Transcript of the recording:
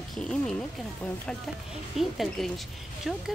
Y Minnie, que no pueden faltar, y del Grinch. Yo creo